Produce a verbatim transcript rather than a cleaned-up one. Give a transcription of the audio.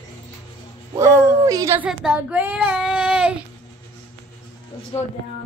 Woo! You just hit the grade A. Let's go down.